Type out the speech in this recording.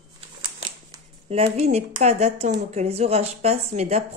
La vie n'est pas d'attendre que les orages passent, mais d'apprendre.